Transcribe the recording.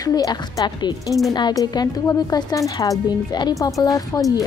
Expected. Engin Akyürek and Tuba Büyüküstün have been very popular for years.